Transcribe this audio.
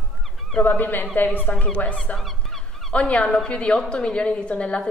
Probabilmente hai visto anche questa. Ogni anno più di 8 milioni di tonnellate.